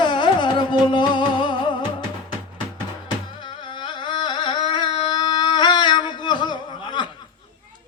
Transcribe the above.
બોલો. એમ કહો.